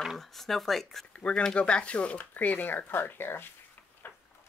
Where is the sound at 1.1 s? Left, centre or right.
Left.